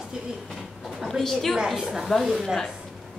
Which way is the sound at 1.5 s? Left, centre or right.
Centre.